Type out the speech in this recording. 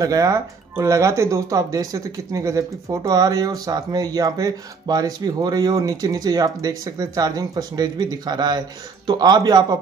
लगाया और लगाते दोस्तों आप देख सकते हैं कितनी गजब की फोटो आ रही है और साथ में यहाँ पे बारिश भी हो रही है और नीचे नीचे यहाँ पे देख सकते हैं चार्जिंग परसेंटेज भी दिखा रहा है। तो आप भी आप।